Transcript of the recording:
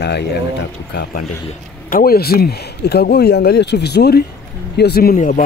Anataka kukaa pande hiyo. Kagua hiyo simu, ikague, iangalie tu vizuri. Hiyo simu ni ya.